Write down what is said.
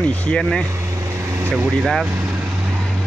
Higiene, seguridad.